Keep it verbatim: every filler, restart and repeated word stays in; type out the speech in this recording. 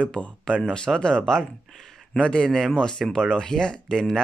Pero nosotros, no tenemos simbología de nada.